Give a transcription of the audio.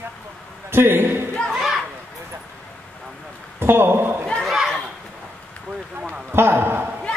3, 4, 5.